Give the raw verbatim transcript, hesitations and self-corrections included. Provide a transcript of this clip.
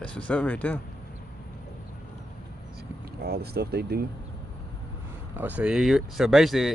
That's what's up right there. All the stuff they do. Oh, so you, so basically.